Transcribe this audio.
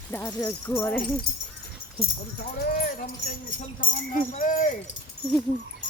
ดาวเรืองกลัวเลย ชนเสาเลยทำเก่งชนเสาทำเลย